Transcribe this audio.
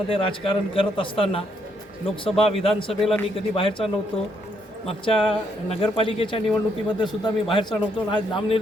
राजकारण करत असताना लोकसभा विधानसभेला मी कधी बाहेरचा नव्हतो. मागच्या नगरपालिकेच्या निवडणुकीमध्ये सुद्धा मी बाहेरचा नव्हतो आणि आज.